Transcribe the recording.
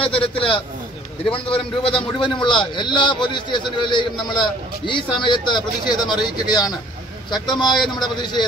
തരത്തില് തിരുവനന്തപുരം രൂപത മുഴുവനുമുള്ള എല്ലാ പോലീസ് സ്റ്റേഷനുകളിലെയും നമ്മൾ ഈ സമയത്ത് പ്രതിഷേധം അറിയിക്കുകയാണ്. ശക്തമായ നമ്മുടെ പ്രതിഷേധം.